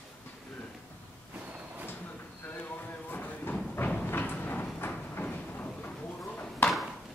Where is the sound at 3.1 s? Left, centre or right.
Left.